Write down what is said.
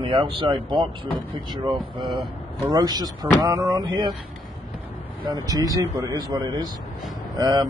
The outside box with a picture of Ferocious Piranha on here. Kind of cheesy, but it is what it is.